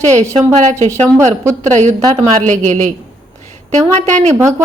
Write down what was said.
100चे 100 पुत्र युद्धात मारले गेले. तेव्हा त्यांनी भगवान.